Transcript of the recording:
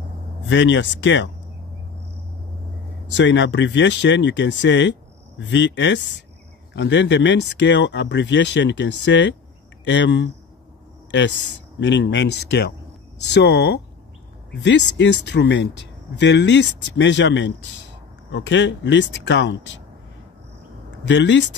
Vernier scale. So in abbreviation, you can say VS, and then the main scale abbreviation, you can say MS, meaning main scale. So this instrument, the least measurement, okay, least count, the least